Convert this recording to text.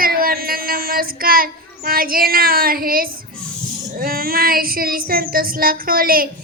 सर्वांना नमस्कार. माझे नाव आहे माहेश्वरी संतोष लाखोले.